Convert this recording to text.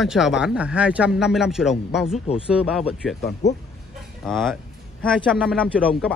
Chào bán là 255 triệu đồng, bao rút hồ sơ, bao vận chuyển toàn quốc. Đấy, 255 triệu đồng các bạn.